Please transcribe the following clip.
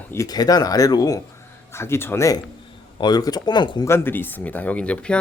이게 계단 아래로 가기 전에 이렇게 조그만 공간들이 있습니다. 여기 이제 피아노.